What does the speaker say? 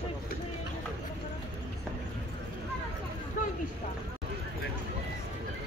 Stój, Miśka.